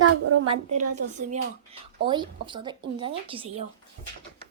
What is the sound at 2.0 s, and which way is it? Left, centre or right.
A woman's voice, centre.